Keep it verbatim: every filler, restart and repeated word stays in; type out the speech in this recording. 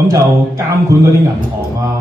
咁就監管嗰啲銀行啊。